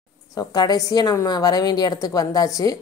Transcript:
So கடைசியாக நம்ம வர வேண்டிய இடத்துக்கு வந்தாச்சு.